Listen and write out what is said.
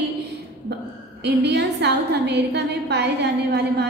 India south America में पाए जाने वाले।